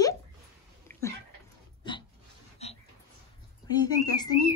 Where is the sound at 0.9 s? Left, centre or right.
Centre.